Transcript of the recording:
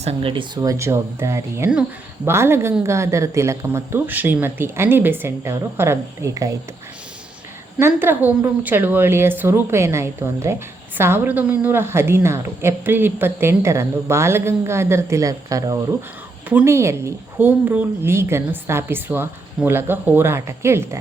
ಸಂಘಟಿಸುವ ಜವಾಬ್ದಾರಿಯನ್ನು ಬಾಲಗಂಗಾಧರ ತಿಲಕ ಮತ್ತು ಶ್ರೀಮತಿ ಅನಿ ಬೆಸೆಂಟ್ ಅವರು ಹೊರಬೇಕಾಯಿತು. ನಂತರ ಹೋಮ್ ರೂಲ್ ಚಳುವಳಿಯ ಸ್ವರೂಪ ಏನಾಯಿತು ಅಂದರೆ, 1916 ಏಪ್ರಿಲ್ 28ರಂದು ಬಾಲಗಂಗಾಧರ ತಿಲಕರವರು ಪುಣೆಯಲ್ಲಿ ಹೋಮ್ ರೂಲ್ ಲೀಗನ್ನು ಸ್ಥಾಪಿಸುವ ಮೂಲಕ ಹೋರಾಟಕ್ಕೆ ಇಳ್ತಾರೆ.